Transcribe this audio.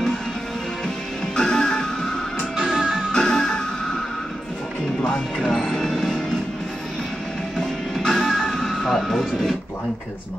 Fucking Blanka. Fight loads of these Blankas, man.